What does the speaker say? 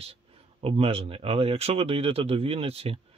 Обмежений. Але якщо ви доїдете до Вінниці,